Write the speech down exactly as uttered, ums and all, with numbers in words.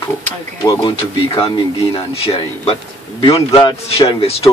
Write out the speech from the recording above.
Okay. Who are going to be coming in and sharing. But beyond that, sharing the story.